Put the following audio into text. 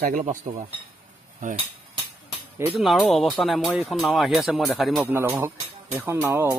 চাইকেলৰ 5 টকা হয়। এইটো নাৱৰ অৱস্থা নাই। মই এইখন নাও আহি আছে, মই দেখাই দিম আপোনালোকক এইখন নাৱৰ।